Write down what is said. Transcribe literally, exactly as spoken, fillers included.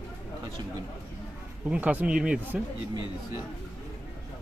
Kaçı bugün? Bugün Kasım yirmi yedisi. yirmi yedisi.